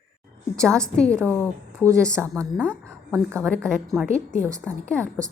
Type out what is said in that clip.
ಜಾಸ್ತಿ ಇರೋ ಪೂಜೆ ಸಾಮಾನನ್ನ ಒಂದು ಕವರಿಗೆ ಕಲೆಕ್ಟ್ ಮಾಡಿ ದೇವಸ್ಥಾನಕ್ಕೆ ಅರ್ಪಿಸ್ತೀನಿ.